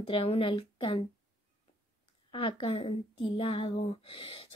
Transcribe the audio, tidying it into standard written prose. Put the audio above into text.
Contra un acantilado.